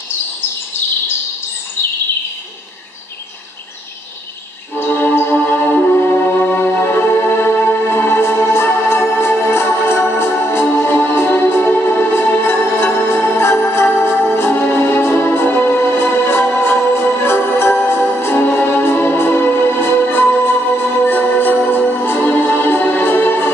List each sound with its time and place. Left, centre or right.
4.7 s music: left